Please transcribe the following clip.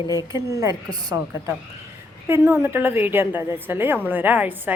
എല്ലാവർക്കും സ്വാഗതം. അപ്പോൾ ഇന്ന് വന്നിട്ടുള്ള വീഡിയോ എന്താണെന്ന് വെച്ചാൽ, നമ്മളൊരാഴ്ച.